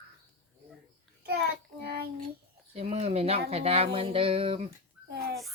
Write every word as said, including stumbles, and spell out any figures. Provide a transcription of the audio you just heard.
จากไง ใช้มือแม่น้องไข่ดาวเหมือนเดิม แต่